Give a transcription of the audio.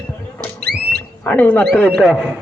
आणि मात्र इथं.